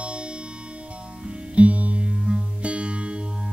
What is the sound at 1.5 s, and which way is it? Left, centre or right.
Music, right.